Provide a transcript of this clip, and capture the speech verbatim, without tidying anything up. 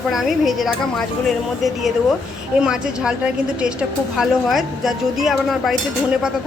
তারপর আমি ভেজে রাখা মাছগুলো এর মধ্যে দিয়ে দেবো। এই মাছের ঝালটার কিন্তু টেস্টটা খুব ভালো হয়। যা যদি আপনার বাড়িতে ধনে পাতা।